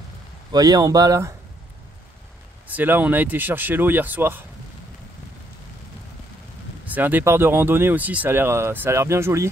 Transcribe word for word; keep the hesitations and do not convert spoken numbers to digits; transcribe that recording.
Vous voyez en bas là, c'est là où on a été chercher l'eau hier soir. C'est un départ de randonnée aussi, ça a l'air, ça a l'air bien joli.